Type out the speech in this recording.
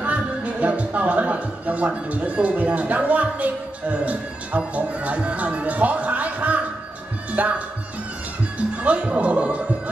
ยังต่อ จังหวัดอยู่แล้วสู้ไม่ได้ จังหวัดอีก เออ เอาของขายข้างเลย ขอขายข้างได้ เฮ้ย โอ้โห